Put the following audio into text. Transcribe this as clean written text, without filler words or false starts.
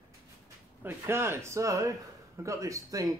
Okay, so I've got this thing